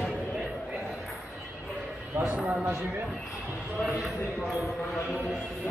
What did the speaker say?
Masz na ziemię?